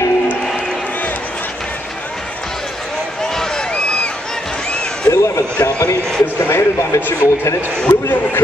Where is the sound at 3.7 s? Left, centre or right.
Left.